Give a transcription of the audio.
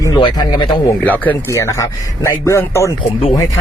ยิ่งรวยท่านก็ไม่ต้องห่วงอยู่แล้วเครื่องเกียร์นะครับ ในเบื้องต้นผมดูให้ท่าน